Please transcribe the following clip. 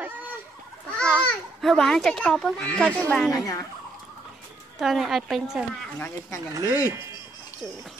ហើយបានចុចកប់ចុចទៅបានតោះនេះឲ្យពេញសិន ញ៉ាំអីឆ្ងាញ់យ៉ាងនេះ។